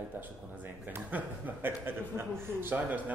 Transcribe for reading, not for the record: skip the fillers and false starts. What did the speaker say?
Állításukon az én könyvem. Sajnos nem.